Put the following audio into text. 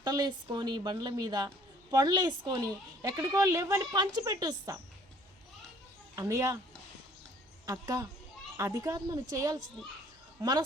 బట్టలు వేసుకొని బండ్ల మీద పళ్ళు వేసుకొని ఎక్కడికో లేవని పంచిపెట్టొస్తాం. అన్నయ్య, అక్క, అది కాదు మనం చేయాల్సింది. మన.